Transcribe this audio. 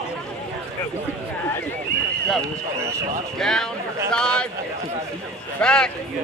Go. Down, side, back.